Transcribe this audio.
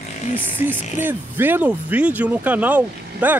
E se inscrever no vídeo, no canal da